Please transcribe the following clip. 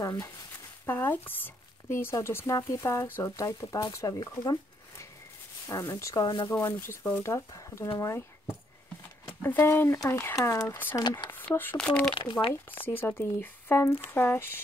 Some bags. These are just nappy bags or diaper bags, whatever you call them. I just got another one which is rolled up. I don't know why. And then I have some flushable wipes. These are the Femfresh.